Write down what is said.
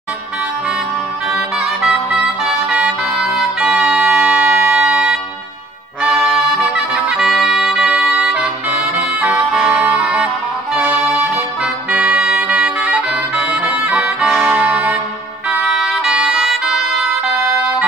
(no speech)